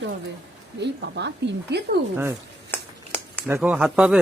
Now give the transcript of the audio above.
হবে। এই বাবা, তিনটে তো। হ্যাঁ, দেখো হাত পাবে।